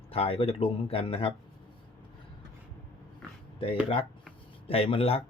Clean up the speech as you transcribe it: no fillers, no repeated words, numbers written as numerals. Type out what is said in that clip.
ถ่ายก็จะลงเหมือนกันนะครับ ใจรัก ใจมันรัก